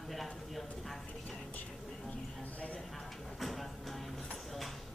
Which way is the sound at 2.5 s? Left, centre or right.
Left.